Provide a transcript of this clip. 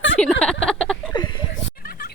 না।